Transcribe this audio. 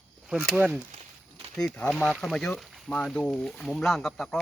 เพื่อนๆ ที่ถามมาเข้ามาเยอะมาดูมุมล่างครับตากล้อง